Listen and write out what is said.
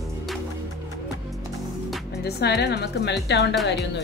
പഞ്ചസാര നമുക്ക് മെൽറ്റ് ആവേണ്ട കാര്യമൊന്നുമില്ല.